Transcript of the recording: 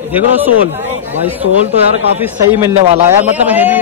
देख लो सोल भाई, सोल तो यार काफी सही मिलने वाला है यार, मतलब।